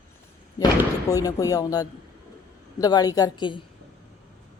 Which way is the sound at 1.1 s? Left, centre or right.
Centre.